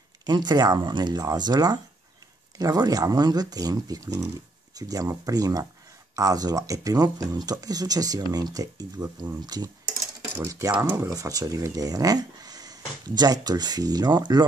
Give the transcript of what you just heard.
Entriamo nell'asola e lavoriamo in due tempi, quindi chiudiamo prima asola e primo punto e successivamente i due punti. Voltiamo, ve lo faccio rivedere, getto il filo, lo